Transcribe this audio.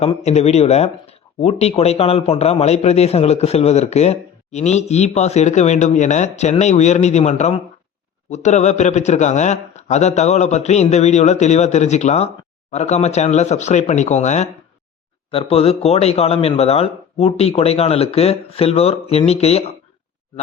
இந்த வீடியோவில் ஊட்டி, கொடைக்கானல் போன்ற மலை பிரதேசங்களுக்கு செல்வதற்கு இனி இ பாஸ் எடுக்க வேண்டும் என சென்னை உயர்நீதிமன்றம் உத்தரவை பிறப்பிச்சிருக்காங்க. அதை தகவலை பற்றி இந்த வீடியோவில் தெளிவாக தெரிஞ்சுக்கலாம். மறக்காமல் சேனலை சப்ஸ்கிரைப் பண்ணிக்கோங்க. தற்போது கோடை காலம் என்பதால் ஊட்டி, கொடைக்கானலுக்கு செல்வோர் எண்ணிக்கை.